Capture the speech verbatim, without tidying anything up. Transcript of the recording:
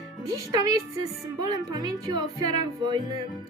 Dziś to miejsce jest symbolem pamięci o ofiarach wojny.